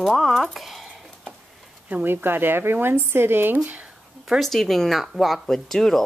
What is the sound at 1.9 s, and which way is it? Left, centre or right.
Speech, right.